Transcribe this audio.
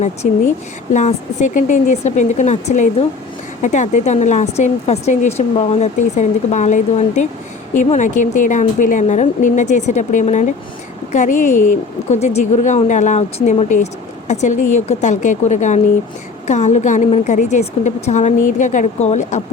నచ్చింది. Last second time చేసినప్పుడు ఎందుకు నచ్చలేదు. అయితే అత్తయ్యతో అన్న last time first time చేసినప్పుడు బాగుంది అత్తయ్య, ఈసారి ఎందుకు బాగాలేదు అంటే ఏమో నాకేం తేడా అనిపించలే అన్నారు. నిన్న చేసేటప్పుడు ఏమన్నా అంటే కర్రీ కొంచెం జిగురుగా ఉండి అలా వచ్చిందేమో టేస్ట్. యాక్చువల్గా ఈ యొక్క తలకాయ కూర కానీ కాళ్ళు కానీ మనం కర్రీ చేసుకుంటే చాలా నీట్గా కడుక్కోవాలి. అప్పుడు.